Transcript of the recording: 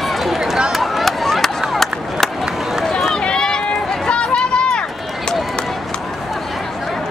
Good job, Heather!